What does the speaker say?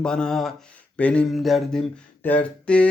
Bana, benim derdim dert.